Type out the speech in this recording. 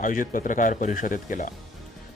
आयोजित पत्रकार परिषदेत केला.